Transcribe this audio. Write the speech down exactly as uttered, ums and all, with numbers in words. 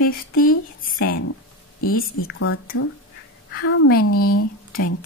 fifty cent is equal to how many twenty?